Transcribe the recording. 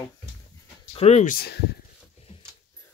Cruise.